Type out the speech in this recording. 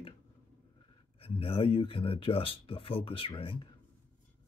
And now you can adjust the focus ring.